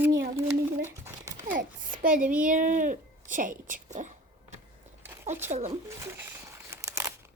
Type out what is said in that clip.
Niye alıyorum elime? Evet, böyle bir şey çıktı. Açalım.